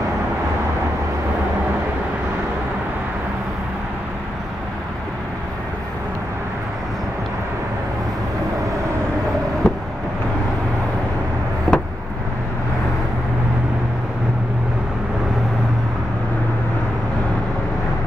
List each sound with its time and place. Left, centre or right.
9.6 s vehicle: centre
11.7 s vehicle: centre